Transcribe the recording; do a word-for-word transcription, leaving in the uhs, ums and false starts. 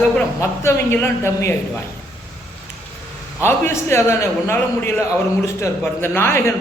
அதுக்கப்புறம் மற்றவங்கெல்லாம் டம்மி ஆகிடுவாங்க. ஆப்வியஸ்லி அதானே, உன்னால் முடியல, அவர் முடிச்சுட்டா இருப்பார். இந்த நாயகன்.